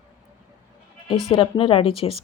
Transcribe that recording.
ఈ సిరప్ని రెడీ చేసుకో.